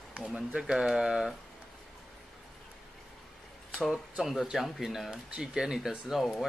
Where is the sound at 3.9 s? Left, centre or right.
Centre.